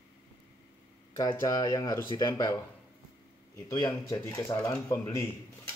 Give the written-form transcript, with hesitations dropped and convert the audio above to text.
kaca yang harus ditempel. Itu yang jadi kesalahan pembeli.